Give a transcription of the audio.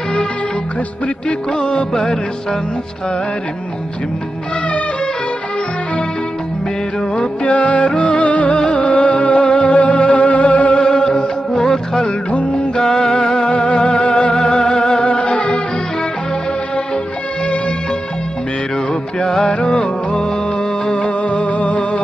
सुख स्मृतिको वर्षन्छ रिमझिम। मेरो प्यारो ओखलढुङ्गा, मेरो प्यारो।